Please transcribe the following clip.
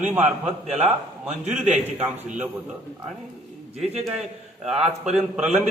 मार्फत त्याला मंजुरी द्यायची काम शिल्लक होतं आणि जे जे काय आजपर्यंत प्रलंबित.